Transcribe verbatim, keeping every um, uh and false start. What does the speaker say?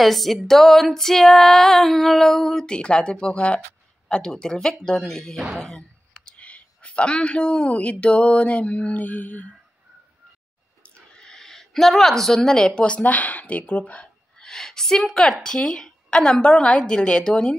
I dawn chiang lo tih hla te pawh kha a duh tel vek dawn nih hi hepa hian. Fam hnu i dawn em ni. Hnaruak zawnna leh post na tih group. Sim card hi a number ngai dil leh dawnin.